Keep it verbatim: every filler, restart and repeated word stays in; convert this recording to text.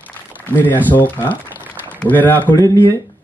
Nĩ rĩacoka kũgerera kũrĩ niĩ.